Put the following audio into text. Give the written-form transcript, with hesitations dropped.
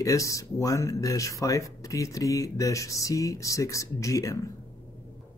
S1-533-C6GM.